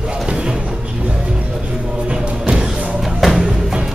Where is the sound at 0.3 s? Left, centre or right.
Right.